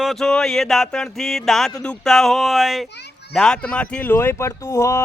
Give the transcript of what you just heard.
છો એ દાંતણથી દાંત દુખતા હોય, દાંતમાંથી લોહી પડતું હોય.